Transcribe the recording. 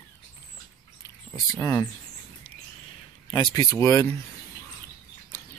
Nice piece of wood.